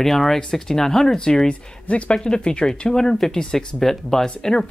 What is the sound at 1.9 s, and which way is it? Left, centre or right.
Speech, left.